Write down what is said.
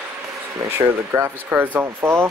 Make sure the graphics cards don't fall.